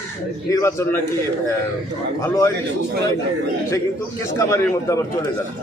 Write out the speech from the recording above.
নির্বাচন নাকি ভালো হয়, সুস্থ হয়, সে কিন্তু কেস কাবারির মধ্যে আবার চলে যাচ্ছে।